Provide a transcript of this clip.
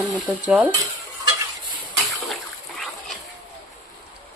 মতো জল।